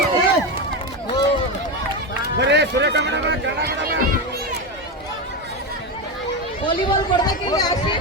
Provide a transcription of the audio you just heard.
ಬರೇ Surekha madam, Kannada madam. Volleyball ಕೊಡ್ಬೇಕಿಲ್ಲ.